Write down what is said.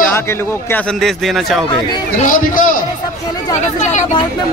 यहाँ के लोगों को क्या संदेश देना चाहोगे? राधिका। सब खेले ज़्यादा से ज़्यादा भारत में।